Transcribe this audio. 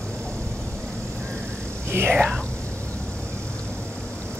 Yeah.